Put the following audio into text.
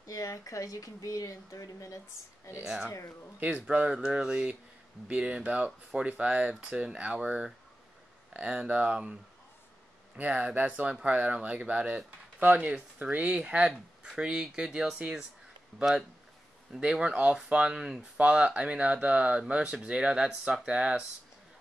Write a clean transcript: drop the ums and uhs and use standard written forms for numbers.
Yeah, because you can beat it in 30 minutes, and it's terrible. His brother literally beat it in about 45 to an hour, and yeah, that's the only part that I don't like about it. Fallout New 3 had pretty good DLCs, but they weren't all fun. Fallout, I mean, the Mothership Zeta, that sucked ass.